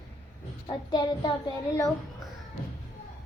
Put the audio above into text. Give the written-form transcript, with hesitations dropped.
અત્યારે તો આ પહેરી લઉં.